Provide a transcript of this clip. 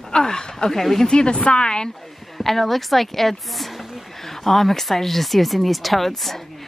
Okay, we can see the sign, and it looks like it's, oh, I'm excited to see what's in these totes.